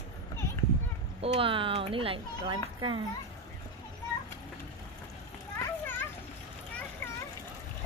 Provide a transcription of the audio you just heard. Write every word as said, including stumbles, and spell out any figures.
វ៉ាវនេះឡើងកន្លែងផ្កា។